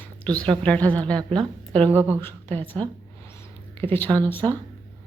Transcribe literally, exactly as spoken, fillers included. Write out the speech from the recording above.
दुसरा पराठा झाला आहे आपला. रंग पाहू शकता याचा, किती छान असा.